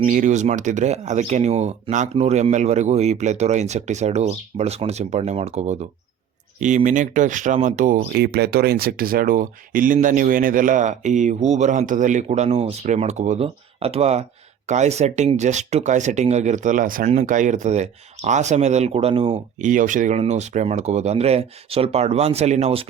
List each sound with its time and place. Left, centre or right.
0.1 s speech: right